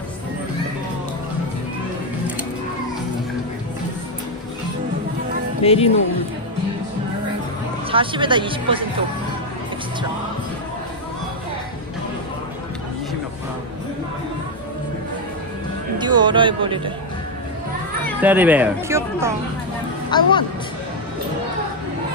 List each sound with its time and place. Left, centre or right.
5.6 s speech: centre
7.9 s speech: centre
16.0 s speech: centre
18.0 s speech: centre
20.1 s a woman's voice: centre